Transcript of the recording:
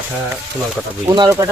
15 কাঠা। 15 কাঠা।